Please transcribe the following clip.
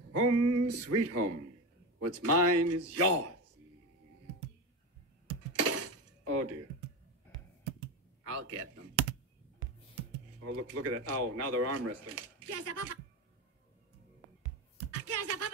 Home, sweet home. What's mine is yours. Oh, dear. I'll get them. Oh, look at that. Oh, now they're arm wrestling.